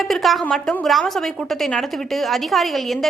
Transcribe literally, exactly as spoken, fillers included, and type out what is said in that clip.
மட்டும் கிராம சபை கூட்டத்தை நடத்திவிட்டு அதிகாரிகள் எந்த